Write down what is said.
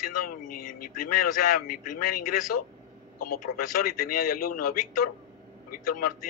Haciendo mi primer, o sea, mi primer ingreso como profesor y tenía de alumno a Víctor Martínez.